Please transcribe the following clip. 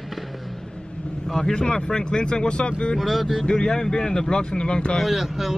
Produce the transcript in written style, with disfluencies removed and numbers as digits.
Here's my friend Clinton. What's up, dude? What up, dude? Dude, you haven't been in the vlogs in a long time. Oh yeah, hell.